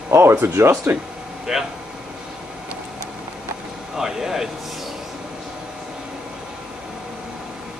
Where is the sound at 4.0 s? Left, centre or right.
Centre.